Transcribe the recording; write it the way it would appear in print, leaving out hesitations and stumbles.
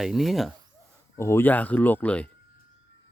เนี่ย โอ้โหหญ้าขึ้นโลกเลย